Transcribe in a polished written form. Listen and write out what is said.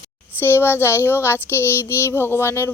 সে বা যাই হোক, আজকে এই দিয়েই ভগবানের।